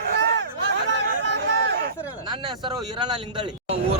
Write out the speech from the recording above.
ನನ್ನ ಹೆಸರು ಈರಣ್ಣ ಲಿಂಗದಳ್ಳಿ. ಊರ.